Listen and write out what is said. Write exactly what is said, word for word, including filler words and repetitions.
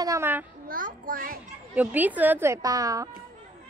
看到吗？魔鬼。有鼻子和嘴巴哦。